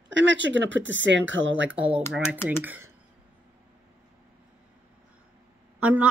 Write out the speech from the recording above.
I'm actually going to put the sand color like all over, I think. I'm not